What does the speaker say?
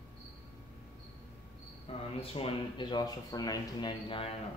This one is also from 1999.